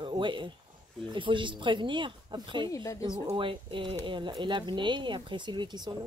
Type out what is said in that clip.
Ouais, il faut juste prévenir après. Oui, bah, bien sûr. Ouais, et l'amener, et après c'est lui qui s'en